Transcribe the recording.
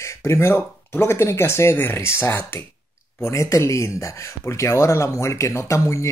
Primero, tú lo que tienes que hacer es derrizarte, ponerte linda, porque ahora la mujer que no está muy.